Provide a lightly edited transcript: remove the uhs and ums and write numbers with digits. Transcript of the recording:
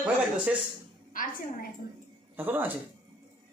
হয়ে গেছে তো শেষ? আছে মনে হয় এখন। এখনো আছে।